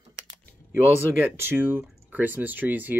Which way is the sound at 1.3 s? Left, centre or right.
Right.